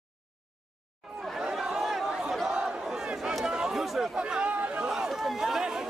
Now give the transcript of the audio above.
يوسف.